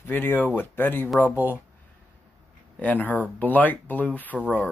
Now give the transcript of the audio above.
Video with Betty Rubble and her light blue Ferrari.